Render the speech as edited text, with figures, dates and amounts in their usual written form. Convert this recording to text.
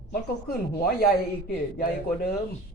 มันก็ขึ้นหัวใหญ่อีกดิใหญ่กว่าเดิม